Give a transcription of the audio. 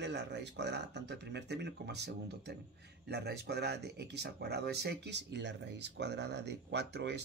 La raíz cuadrada tanto al primer término como al segundo término. La raíz cuadrada de x al cuadrado es x y la raíz cuadrada de 4 es